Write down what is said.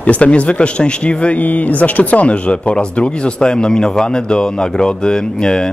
Jestem niezwykle szczęśliwy i zaszczycony, że po raz drugi zostałem nominowany do nagrody.